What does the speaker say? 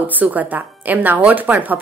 ઉત્સુક હતા. એમના હોઠ પણ.